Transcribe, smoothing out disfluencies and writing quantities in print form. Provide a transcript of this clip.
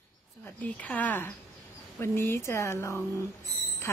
สวัสดีค่ะ วันนี้จะลอง